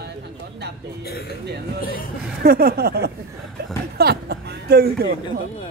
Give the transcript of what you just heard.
Thằng Tuấn đập thì tính điện luôn đi. Tư.